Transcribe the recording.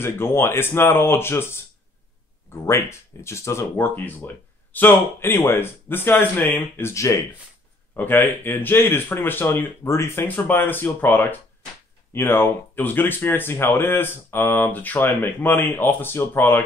That go on. It's not all just great. It just doesn't work easily. So, anyways, this guy's name is Jade. Okay? And Jade is pretty much telling you, Rudy, thanks for buying the sealed product. You know, it was good experience to see how it is, to try and make money off the sealed product.